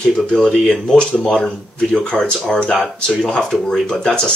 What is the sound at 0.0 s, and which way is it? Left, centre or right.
Speech, centre.